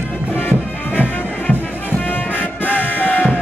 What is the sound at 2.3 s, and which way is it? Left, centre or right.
Music, left.